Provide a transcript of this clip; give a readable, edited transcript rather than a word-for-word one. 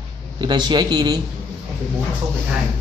Từ đây suy xy đi. 0,4 0,2.